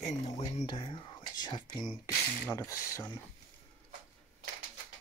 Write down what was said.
In the window, which have been getting a lot of sun.